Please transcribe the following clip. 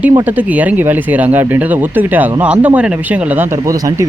அடிமட்டத்துக்கு இறங்கி வேலை செய்கிறாங்க அப்படின்றத ஒத்துக்கிட்டே ஆகணும். அந்த மாதிரியான விஷயங்கள்ல தான் தற்போது சன் டிவி.